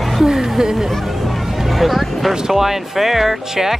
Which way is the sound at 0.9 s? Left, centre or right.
Centre.